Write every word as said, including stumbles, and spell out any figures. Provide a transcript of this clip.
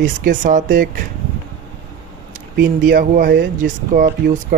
इसके साथ एक पिन दिया हुआ है जिसको आप यूज़ कर।